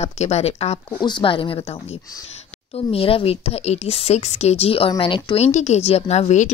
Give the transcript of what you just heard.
आपको उस बारे में बताऊंगी। तो मेरा वेट था 86 kg और मैंने 20 kg अपना वेट।